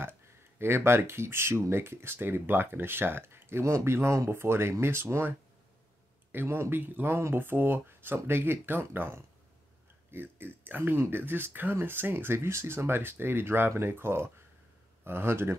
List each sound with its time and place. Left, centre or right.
0.0 s speech: right
6.3 s speech: right